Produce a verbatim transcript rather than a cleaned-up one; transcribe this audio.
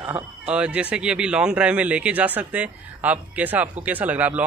जैसे कि अभी लॉन्ग ड्राइव में लेके जा सकते हैं। आप कैसा, आपको कैसा लग रहा है? आप लॉन्ग